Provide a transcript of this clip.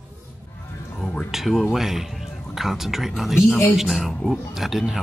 Oh, we're 2 away. We're concentrating on these numbers now. Oop, that didn't help.